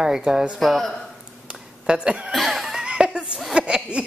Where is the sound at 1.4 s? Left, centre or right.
Centre.